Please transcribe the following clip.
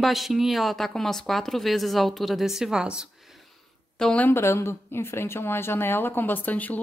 Baixinho e ela tá com umas 4 vezes a altura desse vaso. Então, lembrando, em frente a uma janela com bastante luz.